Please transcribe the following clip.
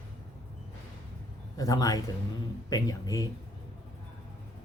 แล้วทำไมถึงเป็นอย่างนี้